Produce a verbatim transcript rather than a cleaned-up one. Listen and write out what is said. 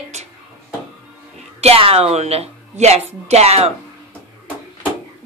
Down. Yes, down.